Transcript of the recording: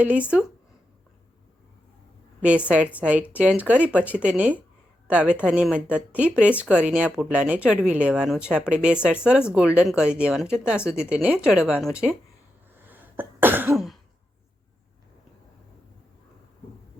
લઈશું. બે side side change કરી પછી તેને તાવેથાની મદદથી પ્રેસ કરીને આ પુડલાને ચડવી લેવાનું છે. આપણે બે સાઈડ સરસ ગોલ્ડન કરી દેવાનું છે, ત્યાં સુધી તેને ચડવાનું છે.